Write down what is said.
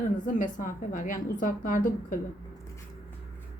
Aranızda mesafe var. Yani uzaklarda bu kadın.